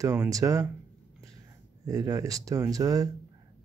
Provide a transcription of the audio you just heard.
हुन्छ र यस्तो हुन्छ।